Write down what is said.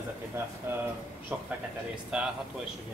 Sok fekete rész található, és ugye.